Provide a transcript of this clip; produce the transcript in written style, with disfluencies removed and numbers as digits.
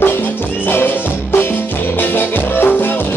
Machos y sabroso. Y me saqué.